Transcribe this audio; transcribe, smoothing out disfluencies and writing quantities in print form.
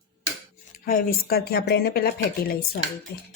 હવે વિસ્કરથી આપણે એને પહેલાં ફેટી લઈશું આ રીતે.